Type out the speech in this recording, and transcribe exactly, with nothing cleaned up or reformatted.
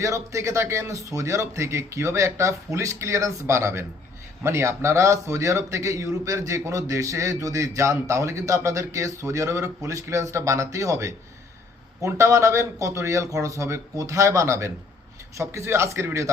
আরব থেকে থাকেন, সৌদি আরব থেকে কিভাবে একটা পুলিশ ক্লিয়ারেন্স বানাবেন, মানে আপনারা সৌদি আরব থেকে ইউরোপের যে কোনো দেশে যদি যান তাহলে কিন্তু আপনাদেরকে সৌদি আরবের পুলিশ ক্লিয়ারেন্সটা বানাতেই হবে। কোনটা বানাবেন, কত রিয়াল খরচ হবে, কোথায় বানাবেন, সব কিছুই আজকের ভিডিওতে।